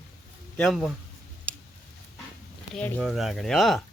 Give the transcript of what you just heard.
કેમ? રેડી. જો આગળ હા.